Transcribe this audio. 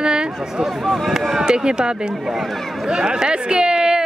Pěkně Pábin. Hezky!